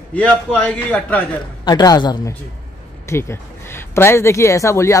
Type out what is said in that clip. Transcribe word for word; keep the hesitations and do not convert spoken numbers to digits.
ये आपको आएगी अठारह हजार में। अठारह हजार में, जी। ठीक है। प्राइस देखिए ऐसा बोलिए।